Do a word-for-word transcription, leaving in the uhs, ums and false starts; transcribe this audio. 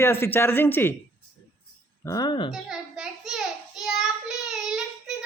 असते चार्जिंगची. हां. बॅटरी आहे ती आपली इलेक्ट्रिक.